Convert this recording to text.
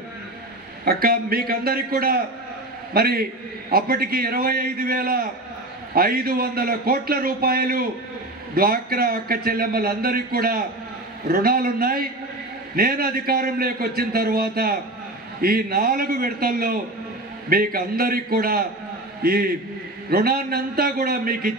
అక్క మీకందరికి కూడా మరి అప్పటికి 25,500 కోట్ల రూపాయలు డ్వాక్రా అక్క చెల్లెమ్మలందరికీ కూడా రుణాలున్నాయి. నేను అధికారంలోకి వచ్చిన తర్వాత ఈ 4 విడతల్లో మీకు అందరికి కూడా ఈ రుణాన్నంతా కూడా మీకు.